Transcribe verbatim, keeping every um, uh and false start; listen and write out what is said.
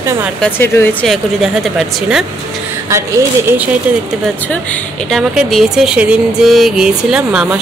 মার কাছে রয়েছে, এখনই দেখাতে পারছি না। আর এই যে এই শাড়িটা দেখতে পাচ্ছ, এটা আমাকে দিয়েছে সেদিন যে গিয়েছিলাম মামার।